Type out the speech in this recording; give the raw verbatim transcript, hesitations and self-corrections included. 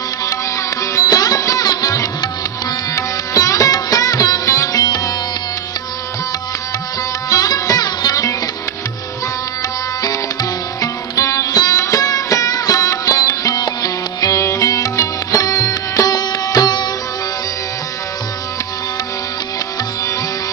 (no speech)